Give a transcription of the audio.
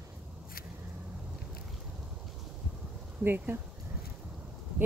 देखा।